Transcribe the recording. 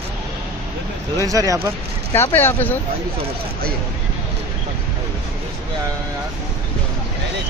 Zubin sir यहाँ पर, यहाँ पे sir. Thank you so much. आइए।